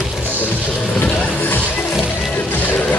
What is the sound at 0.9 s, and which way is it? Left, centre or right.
Music, left.